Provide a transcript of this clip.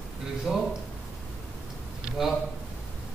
그래서 제가.